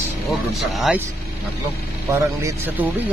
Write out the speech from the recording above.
Oh, good size. Tatlo. Parang liit sa tubig.